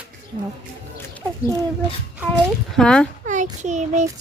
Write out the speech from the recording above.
ฮะ อาชีพ